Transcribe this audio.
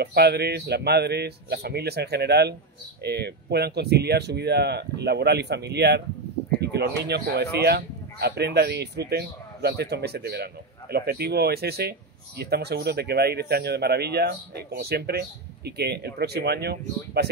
Los padres, las madres, las familias en general puedan conciliar su vida laboral y familiar y que los niños, como decía, aprendan y disfruten durante estos meses de verano. El objetivo es ese y estamos seguros de que va a ir este año de maravilla, como siempre, y que el próximo año va a